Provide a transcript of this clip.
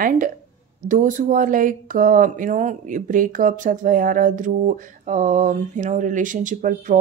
And those who are like breakups ಅಥವಾ ಯಾರಾದರೂ ರಿಲೇಷನ್ಶಿಪ್ಪಲ್ಲಿ.